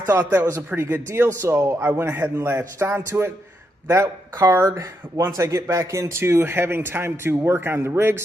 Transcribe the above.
I thought that was a pretty good deal, so I went ahead and latched onto it. That card, once I get back into having time to work on the rigs,